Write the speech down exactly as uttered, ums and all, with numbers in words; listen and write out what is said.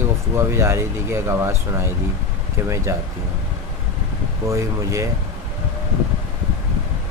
गुफ्तगू अभी जारी थी कि एक आवाज़ सुनाई दी कि मैं जाती हूँ, कोई मुझे।